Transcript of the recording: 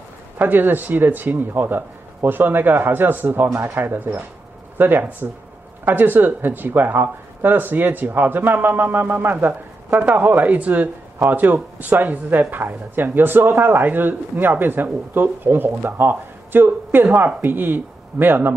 它就是吸了氢以后的。我说那个好像石头拿开的这个，这两只，啊，就是很奇怪哈。到了10月9号，就慢慢慢慢慢慢的，它到后来一直好就酸一直在排了，这样有时候它来就是尿变成5，都红红的哈，就变化比例没有那么。